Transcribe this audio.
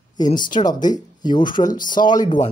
instead of the usual solid one.